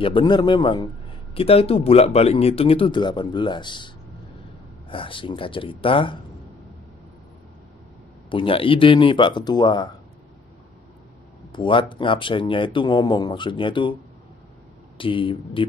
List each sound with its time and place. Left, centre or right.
0.0 s a man's voice: centre
8.3 s speech: left
11.5 s speech: centre
15.0 s speech: centre